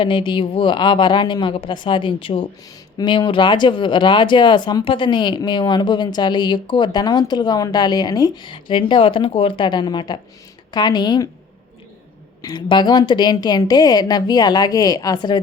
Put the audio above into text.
అనేది ఇవ్వు, ఆ వరాన్ని మాకు ప్రసాదించు, మేము రాజ సంపదని మేము అనుభవించాలి, ఎక్కువ ధనవంతులుగా ఉండాలి అని రెండవ అతను కోరుతాడనమాట. కానీ భగవంతుడు ఏంటి అంటే నవ్వి అలాగే ఆశీర్వదించాడు.